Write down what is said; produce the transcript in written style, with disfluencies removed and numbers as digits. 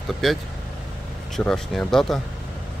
5, вчерашняя дата.